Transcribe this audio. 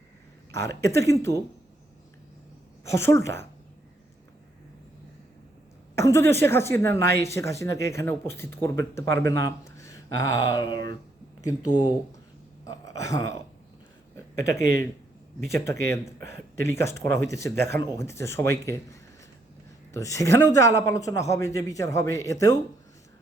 আর এতে কিন্তু ফসলটা এখন যদিও শেখ হাসিনা নাই, শেখ হাসিনাকে এখানে উপস্থিত করতে পারবে না, আর কিন্তু এটাকে বিচারটাকে টেলিকাস্ট করা হইতেছে, দেখানো হইতেছে সবাইকে। তো সেখানেও যে আলাপ আলোচনা হবে, যে বিচার হবে, এতেও।